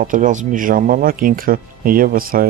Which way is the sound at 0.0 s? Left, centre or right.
Right.